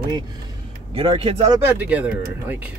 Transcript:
We get our kids out of bed together. Like,